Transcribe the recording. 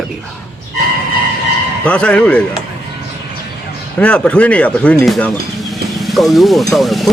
ပေးပါ။ ဘာဆိုင်လို့လဲဗျာ။ခင်ဗျာပထွေးနေရပထွေးနေစမ်းပါ။ကောက်ရိုးပုံစောင့်နေ။